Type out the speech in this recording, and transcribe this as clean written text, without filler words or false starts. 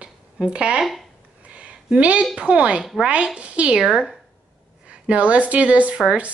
Okay? Midpoint right here. No, let's do this first.